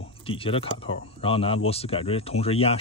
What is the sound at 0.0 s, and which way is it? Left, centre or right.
Speech, centre.